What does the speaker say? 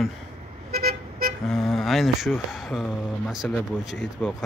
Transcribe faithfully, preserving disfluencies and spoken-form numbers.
Ayni shu masala bo'yicha e'tibor.